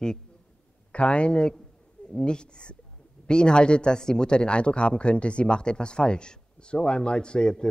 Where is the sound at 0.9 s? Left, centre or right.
Left.